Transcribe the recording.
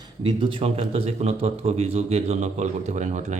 বিদ্যুৎ সংক্রান্ত যে কোনো তথ্য অভিযোগের জন্য কল করতে পারেন হটলাইন।